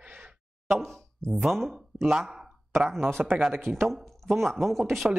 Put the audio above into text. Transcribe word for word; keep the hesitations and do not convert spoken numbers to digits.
Então, vamos lá para nossa pegada aqui. Então, vamos lá, vamos contextualizar.